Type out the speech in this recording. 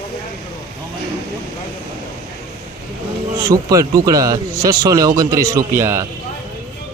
Super ટુકડા 629 રૂપિયા.